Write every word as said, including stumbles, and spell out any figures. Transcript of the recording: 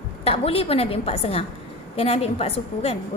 Tak boleh pun ambil empat setengah. Kena ambil empat suku kan.